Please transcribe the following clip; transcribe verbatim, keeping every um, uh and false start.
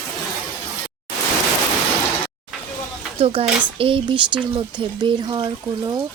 তো গাইস, এই বৃষ্টির মধ্যে বের হওয়ার কোনো